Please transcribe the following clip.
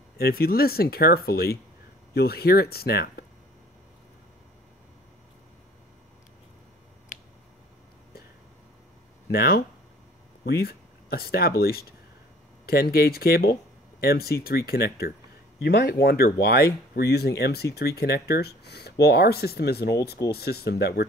And if you listen carefully, you'll hear it snap. Now, we've established 10 gauge cable, MC3 connector. You might wonder why we're using MC3 connectors. Well, our system is an old school system that we're